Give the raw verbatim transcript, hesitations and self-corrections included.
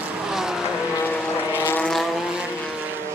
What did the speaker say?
(no speech)